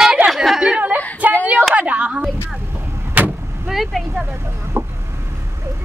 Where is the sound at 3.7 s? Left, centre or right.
Centre.